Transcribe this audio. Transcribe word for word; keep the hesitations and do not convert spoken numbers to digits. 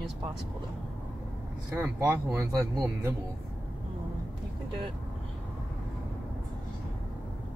As possible, though. It's kind of impossible when it's like a little nibble. Mm, you can do it.